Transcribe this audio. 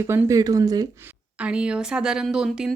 पण भेट होऊन जाईल. आणि साधारण 2-3.